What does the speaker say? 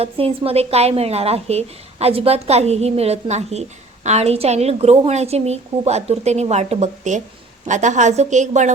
ॲडसेन्समध्ये काय मिळणार आहे? अजिबात काहीही मिळत नाही. आणि चॅनल ग्रो होण्याची मी खूप आतुरतेने वाट बघते. आता हा जो केक.